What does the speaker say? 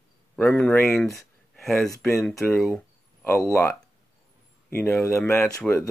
Roman Reigns has been through a lot. You know, the match with